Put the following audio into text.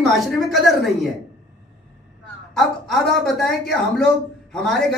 माशरे में कदर नहीं है। अब आप बताएं कि हम लोग हमारे घर।